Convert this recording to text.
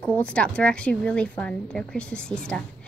Gold stuff. They're actually really fun. They're Christmassy stuff.